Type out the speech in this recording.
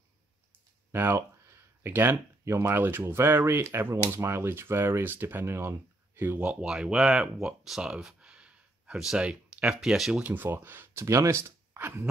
Now, again, your mileage will vary. Everyone's mileage varies depending on who, what, why, where, what sort of, how to say, FPS you're looking for. To be honest, I'm